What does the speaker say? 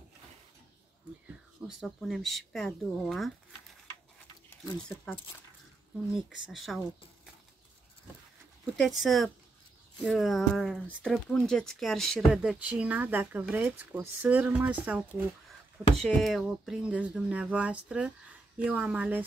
O să o punem și pe a doua. Am să fac un X, așa. Puteți să străpungeți chiar și rădăcina, dacă vreți, cu o sârmă sau cu ce o prindeți dumneavoastră. Eu am ales